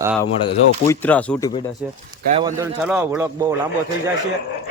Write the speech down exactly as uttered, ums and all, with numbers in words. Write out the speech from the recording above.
આ અમારે જો કૂતરા છૂટી પડ્યા છે. કાંઈ વાંધો નહીં, ચાલો, વ્લોગ બહુ લાંબો થઈ જશે.